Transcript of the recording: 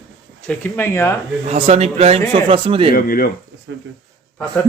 Çekinmen ya. Hasan İbrahim sofrası mı diyelim? Geliyorum geliyorum. Patates.